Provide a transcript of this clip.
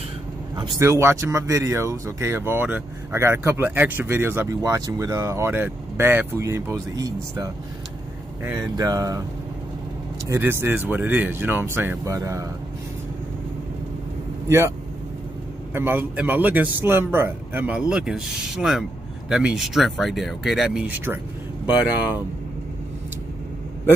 I'm still watching my videos, okay, of all the, I got a couple of extra videos I'll be watching with all that bad food you ain't supposed to eat and stuff. And it just is what it is, you know what I'm saying? But yeah. Am I looking slim, bruh? Am I looking slim? That means strength right there, okay? That means strength. But let's